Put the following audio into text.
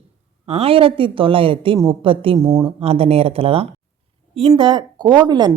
1933 அந்த நேரத்தில் தான் இந்த கோவிலை.